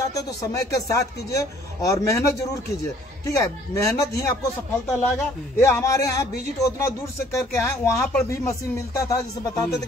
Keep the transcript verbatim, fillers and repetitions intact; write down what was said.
चाहते हैं तो समय के साथ कीजिए और मेहनत जरूर कीजिए, ठीक है। मेहनत ही आपको सफलता लाएगा। ये हमारे यहाँ विजिट उतना दूर से करके आए, वहाँ पर भी मशीन मिलता था, जैसे बताते थे।